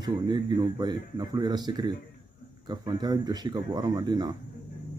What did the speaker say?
Nin ye gindoba ye, nafolo yɛrɛ secret, ka fantanya jɔsi ka bɔ hadamaden na.